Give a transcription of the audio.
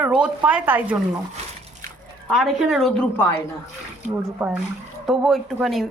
রোদ পায় তাই জন্য। আর এখানে রোদ্রু পায় না। রোদ পায় না, তবুও একটুখানি।